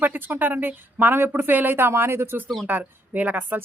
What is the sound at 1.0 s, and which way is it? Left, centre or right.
Speech, right.